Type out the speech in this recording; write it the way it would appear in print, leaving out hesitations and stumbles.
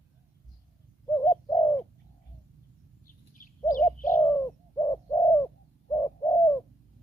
(no speech)